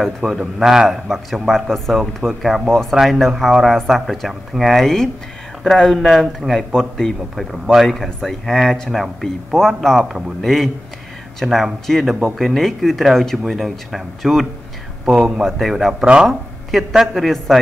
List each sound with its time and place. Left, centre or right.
0.4 s speech: centre
2.7 s a man's voice: centre
15.0 s speech: centre